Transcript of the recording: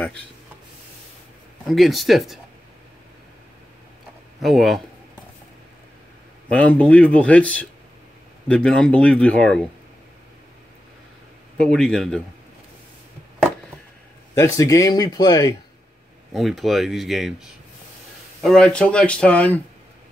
I'm getting stiffed. Oh well. My unbelievable hits, they've been unbelievably horrible. But what are you going to do? That's the game we play when we play these games. All right, till next time.